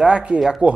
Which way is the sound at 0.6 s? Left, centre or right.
Right.